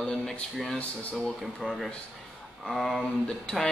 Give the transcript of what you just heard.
Learning experience is a work in progress. The time.